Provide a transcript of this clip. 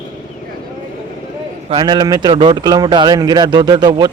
Final મિત્રો, 1.5 kilometre હાલીને ગિરા ધોધે તો.